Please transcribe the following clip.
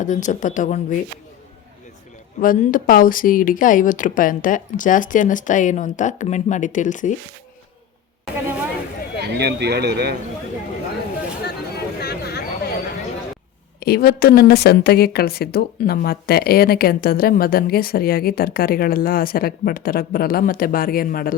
ಅದನ್ನು ಸ್ವಲ್ಪ ತೊಗೊಂಡ್ವಿ. ಒಂದು ಪಾವು ಸೀಗಡಿಗೆ 50 ರೂಪಾಯಿ ಅಂತೆ. ಜಾಸ್ತಿ ಅನ್ನಿಸ್ತಾ ಏನು ಅಂತ ಕಮೆಂಟ್ ಮಾಡಿ ತಿಳಿಸಿ. ಹೆಂಗೆ ಅಂತ ಹೇಳಿದ್ರೆ. ಇವತ್ತು ನನ್ನ ಸಂತೆಗೆ ಕಳಿಸಿದ್ದು ನಮ್ಮ ಅತ್ತೆ. ಏನಕ್ಕೆ ಅಂತಂದರೆ ಮದನ್ಗೆ ಸರಿಯಾಗಿ ತರಕಾರಿಗಳೆಲ್ಲ ಸೆಲೆಕ್ಟ್ ಮಾಡಿ ತರಕ್ಕೆ ಬರಲ್ಲ ಮತ್ತು ಬಾರ್ಗೇನ್ ಮಾಡಲ್ಲ.